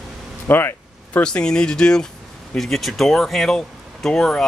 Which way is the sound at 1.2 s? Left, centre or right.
Centre.